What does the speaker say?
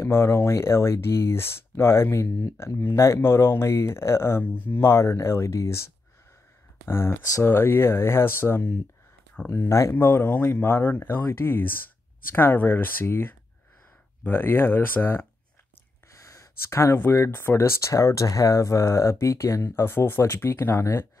Mode only LEDs. No, I mean night mode only modern LEDs. So yeah, it has some night mode only modern LEDs. It's kind of rare to see, but yeah, there's that. It's kind of weird for this tower to have a beacon, a full-fledged beacon on it.